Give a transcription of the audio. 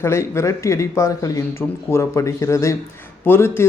விரட்டியடிப்பார்கள் என்றும் கூறப்படுகிறது. பொறுத்தி.